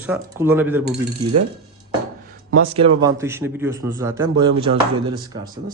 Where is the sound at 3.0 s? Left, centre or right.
Centre.